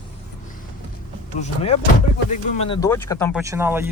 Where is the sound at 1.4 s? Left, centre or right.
Left.